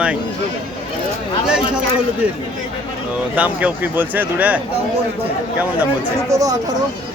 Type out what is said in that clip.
নাই। তো দাম কেউ কি বলছে দূরে? কেমন দাম বলছে? 17-18।